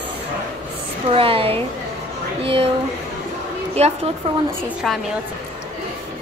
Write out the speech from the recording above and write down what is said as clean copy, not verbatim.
Spray. You have to look for one that says try me. Let's see.